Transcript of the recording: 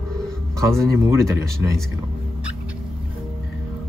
完全にもぐれたりはしないんですけど。